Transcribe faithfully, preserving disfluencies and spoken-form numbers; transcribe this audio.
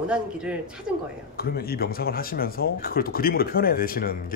원하는 길을 찾은 거예요. 그러면 이 명상을 하시면서 그걸 또 그림으로 표현해 내시는 게.